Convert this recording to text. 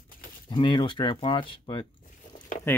NATO strap watch, but hey,